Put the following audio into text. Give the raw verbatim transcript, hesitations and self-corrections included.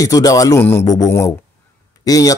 Tó dá wa lóhùn nù gbogbo wọn o. Èèyàn.